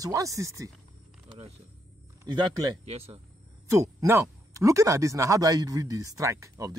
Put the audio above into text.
160. All right, sir. Is that clear? Yes, sir. So now, looking at this now, how do I read the strike of this?